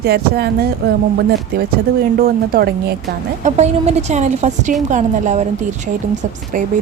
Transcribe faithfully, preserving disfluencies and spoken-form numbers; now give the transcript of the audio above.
വിചാരിച്ചതാണ് മുമ്പ് നിർത്തിവെച്ചത്, വീണ്ടും ഒന്ന് തുടങ്ങിയേക്കാണ്. അപ്പോൾ അതിന് മുമ്പ് എന്റെ channel first time കാണുന്ന എല്ലാവരും തീർച്ചയായിട്ടും സബ്സ്ക്രൈബ്.